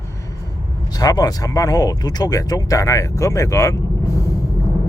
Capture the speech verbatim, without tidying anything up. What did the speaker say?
사 번 삼반호 두 촉에 쫑대 하나에 금액은.